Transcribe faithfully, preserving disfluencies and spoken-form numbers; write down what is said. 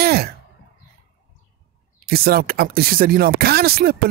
Yeah. He said, I'm, I'm, she said, you know, I'm kind of slipping.